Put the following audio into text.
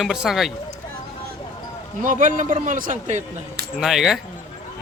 Number सांगा की. Mobile number मला सांगता येत नाही. नाही काय?